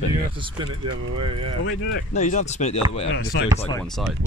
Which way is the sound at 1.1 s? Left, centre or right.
Centre.